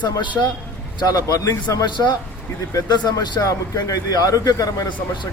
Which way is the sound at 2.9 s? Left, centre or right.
Left.